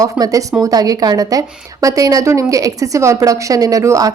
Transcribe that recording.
ಮತ್ತು ಸ್ಮೂತ್ ಆಗಿ ಕಾಣುತ್ತೆ. ಮತ್ತು ಏನಾದರೂ ನಿಮಗೆ excessive oil production ಏನಾದ್ರು.